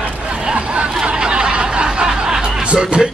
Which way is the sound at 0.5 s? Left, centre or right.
Right.